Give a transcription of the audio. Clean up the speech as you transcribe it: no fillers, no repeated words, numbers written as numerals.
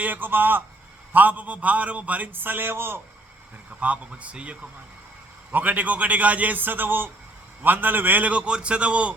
చేయకుమా, పాపము భారము భరించలేవు కనుక పాపము చెయ్యకుమా. ఒకటికొకటిగా చేసదవు, వందలు వేలుగా కూర్చెదవు.